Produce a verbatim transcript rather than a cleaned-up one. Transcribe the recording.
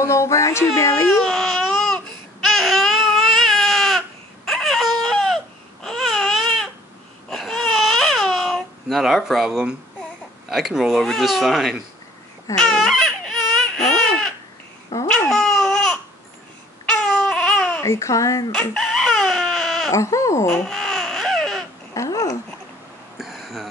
Roll over onto your belly. Not our problem. I can roll over just fine. Hi. Oh. Oh. Are you calling? Oh. Oh.